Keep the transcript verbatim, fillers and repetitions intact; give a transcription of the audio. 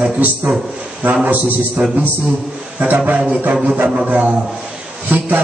Kristo nga mo si Sister B C, nakabay nga ikaw gid ang magahikap.